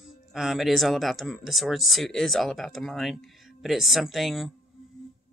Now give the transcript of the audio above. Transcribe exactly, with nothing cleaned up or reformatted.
Um, it is all about the, the sword suit is all about the mind, but it's something.